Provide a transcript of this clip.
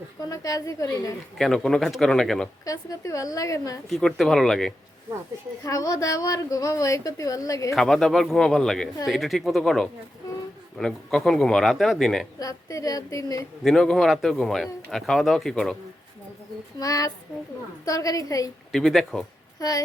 কোনো কাজই করি না। কেন কোনো কাজ করো না কেন? কাজ করতে ভালো লাগে না। কি করতে ভালো লাগে? খাবো দাবো আর ঘুমাবো, এই করতে ভালো লাগে। খাওয়া দাবার ঘুমা ভালো লাগে, তো এটা ঠিক মতো করো? মানে কখন ঘুমাও, রাতে না দিনে? রাত্রে, রাত দিনে। দিনেও ঘুমাও, রাতেও ঘুমায়। আর খাওয়া দাওয়া কি করো? মাছ তরকারি খাই। টিভি দেখো? হ্যাঁ।